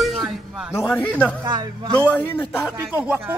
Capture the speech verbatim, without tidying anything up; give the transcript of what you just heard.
Calma. Novarina. Calma. Novarina, estás aquí con Joaquín.